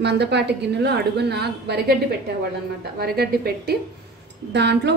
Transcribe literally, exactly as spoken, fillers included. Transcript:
మందపాటి గిన్నెలో అడుగున వరిగడ్డి పెట్టేవాళ్ళు అనమాట. వరిగడ్డి పెట్టి దాంట్లో.